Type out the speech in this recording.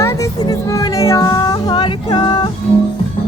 Neredesiniz böyle ya? Harika.